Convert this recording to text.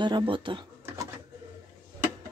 Работа.